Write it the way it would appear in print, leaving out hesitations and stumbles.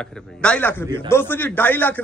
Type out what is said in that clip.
2.5 लाख रुपया। दोस्तों जी, 2.5 लाख।